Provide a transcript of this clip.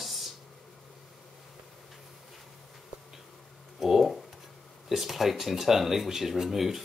Or this plate internally, which is removed.